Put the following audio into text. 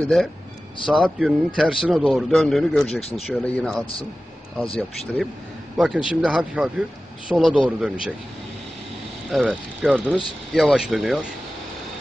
De saat yönünün tersine doğru döndüğünü göreceksiniz. Şöyle yine atsın. Az yapıştırayım. Bakın şimdi hafif hafif sola doğru dönecek. Evet, gördünüz. Yavaş dönüyor.